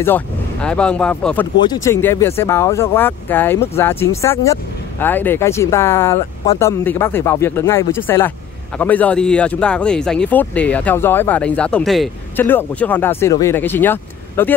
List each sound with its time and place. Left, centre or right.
0.0 s speech: centre